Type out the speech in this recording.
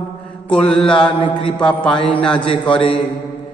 কল্যাণ কৃপা পায় না যে করে।